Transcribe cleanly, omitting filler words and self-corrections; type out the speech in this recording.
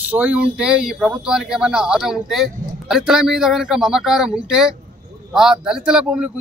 సోయి ఉంటే, ఈ ప్రభుత్వానికి ఏమన్నా ఆశ ఉంటే, దళితుల మీద కనుక మమకారం ఉంటే ఆ దళితుల భూమిని.